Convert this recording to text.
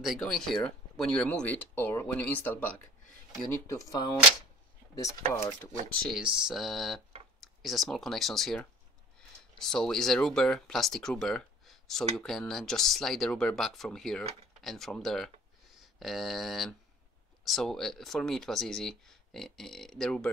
They go in here. When you remove it or when you install back, you need to find this part, which is a small connections here. So it's a rubber, plastic rubber, so you can just slide the rubber back from here and from there. So for me it was easy. The rubber.